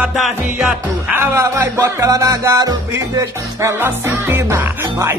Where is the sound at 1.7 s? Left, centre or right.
Right.